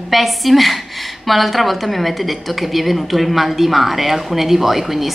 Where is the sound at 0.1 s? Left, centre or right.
Centre.